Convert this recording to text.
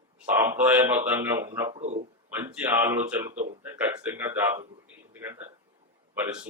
సాంప్రదాయబద్ధంగా ఉన్నప్పుడు మంచి ఆలోచనలతో ఉంటే ఖచ్చితంగా జాతకుడికి, ఎందుకంటే మరి.